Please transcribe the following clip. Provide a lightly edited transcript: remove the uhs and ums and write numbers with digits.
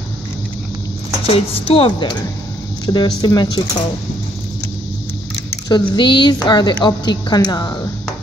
So it's two of them. So they're symmetrical. So these are the optic canal.